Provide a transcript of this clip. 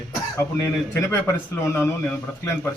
అప్పుడు నేను చనిపోయే పరిస్థితిలో ఉన్నాను, నేను బ్రతకలేని పరిస్థితి.